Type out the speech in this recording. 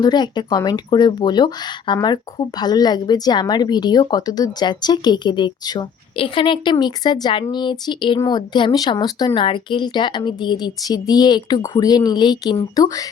বন্ধুরা একটা কমেন্ট করে বলো, আমার খুব ভালো লাগবে যে আমার ভিডিও কতদূর যাচ্ছে, কে কে দেখছো। এখানে একটা মিক্সার জার নিয়েছি, এর মধ্যে আমি সমস্ত নারকেলটা আমি দিয়ে দিচ্ছি। দিয়ে একটু ঘুরিয়ে নিলেই কিন্তু।